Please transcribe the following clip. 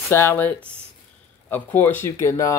Salads. Of course, you can